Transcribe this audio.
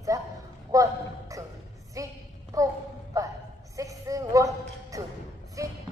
시작. 1, 2, 3, 4, 5, 6, 1, 2, 3.